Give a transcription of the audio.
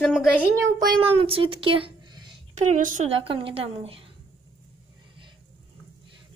На магазине его поймал на цветке и привез сюда ко мне домой.